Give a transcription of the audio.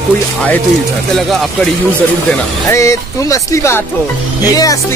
कोई आए तो इधर लगा आपका रिव्यू जरूर देना। अरे तुम असली बात हो, ये असली।